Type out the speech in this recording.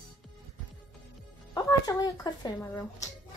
Oh, actually, it could fit in my room.